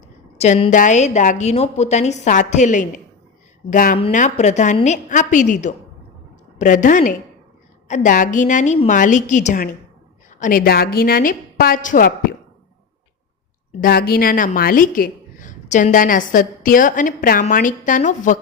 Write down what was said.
ચંદાએ દાગીનો પોતાની સાથે લઈને ગામના પ્રધાનને આપી દીધો. પ્રધાને આ દાગીનાની માલિકી જાણી અને દાગીનાને પાછો આપ્યો. દાગીનાના માલિકે ચંદાના સત્ય અને પ્રામાણિકતાનો.